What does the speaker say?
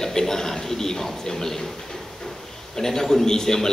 เป็นอาหารที่ดีของเซลล์มะเร็ง เพราะฉะนั้นถ้าคุณมีเซลล์มะ